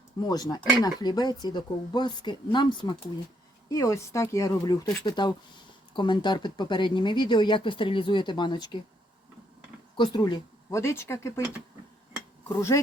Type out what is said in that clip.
Можна і на хлібець, і до ковбаски. Нам смакує. І ось так я роблю. Хтось питав коментар під попередніми відео, як ви стерилізуєте баночки. В каструлі водичка кипить, кружечок.